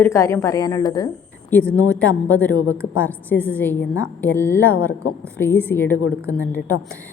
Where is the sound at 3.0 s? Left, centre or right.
Centre.